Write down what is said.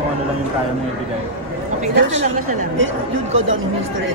Kung ano lang yung kaya mong ibigay. Okay, last na lang, last na lang. You'd go down in history.